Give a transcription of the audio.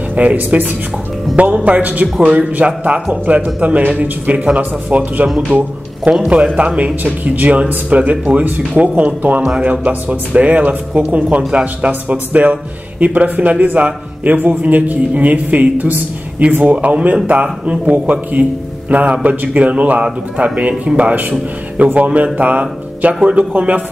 específico. Bom, parte de cor já está completa também, a gente vê que a nossa foto já mudou completamente aqui de antes para depois, ficou com o tom amarelo das fotos dela, ficou com o contraste das fotos dela. E para finalizar, eu vou vir aqui em efeitos e vou aumentar um pouco aqui na aba de granulado, que está bem aqui embaixo. Eu vou aumentar de acordo com a minha